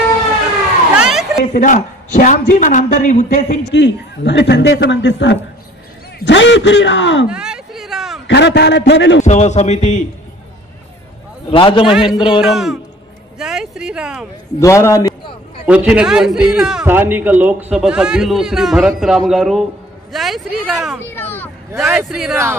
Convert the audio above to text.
చేసిన శ్యామ్జీ మన అందరినీ ఉద్దేశించి వారి సందేశం అందిస్తారు. జై శ్రీరామ్. కరతాళ ధ్వనులు. ఉత్సవ సమితి రాజమహేంద్రవరం జై శ్రీరామ్ ద్వారా వచ్చినటువంటి స్థానిక లోక్సభ సభ్యులు శ్రీ భరత్ రామ్ గారు. జై శ్రీరామ్, జై శ్రీరామ్.